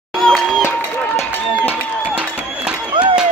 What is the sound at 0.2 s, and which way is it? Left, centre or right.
Crowd, centre.